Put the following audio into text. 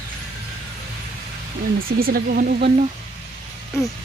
Ano, sige sila uban-uban no.